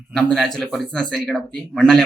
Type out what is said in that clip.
ನಮ್ದು ನ್ಯಾಚುರಲ್ ಪರಿಸರ ಸ್ನೇಹಿ ಗಣಪತಿ ಮಣ್ಣಲ್ಲೇ.